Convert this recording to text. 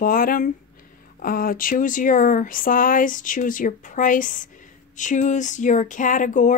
Bottom. Choose your size, choose your price, choose your category.